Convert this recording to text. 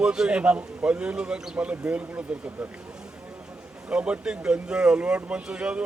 పోతే 10 ఏళ్ళ దాకా మళ్ళీ బెయిల్ కూడా దొరుకుతారు. కాబట్టి గంజాయి అలవాటు మంచిది కాదు.